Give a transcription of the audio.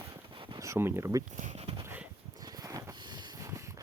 Що мені робити?